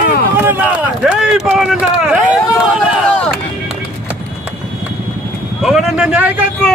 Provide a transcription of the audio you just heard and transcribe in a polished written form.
జై పవనన్న, పవనన్న నాయకత్వం.